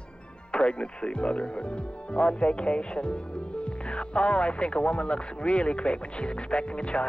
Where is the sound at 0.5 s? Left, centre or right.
Left.